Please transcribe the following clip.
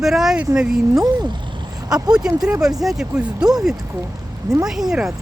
Збирають на війну, а потім треба взяти якусь довідку, нема генератора.